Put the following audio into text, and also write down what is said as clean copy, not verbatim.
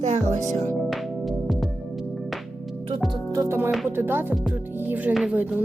Стерлася. Тут має бути дата, тут її вже не видно.